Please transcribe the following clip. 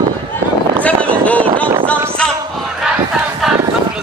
Sema hivyo. Oh, ram sam sam.